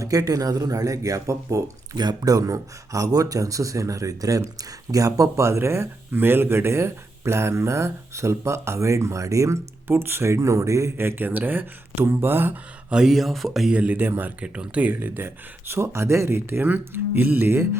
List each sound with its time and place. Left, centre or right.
0.0 s speech: right
2.0 s speech: right
9.8 s speech: right
12.9 s speech: centre
13.7 s speech: right
14.4 s speech: centre; by 17.7 s right